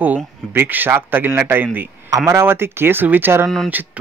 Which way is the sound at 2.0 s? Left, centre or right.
Right.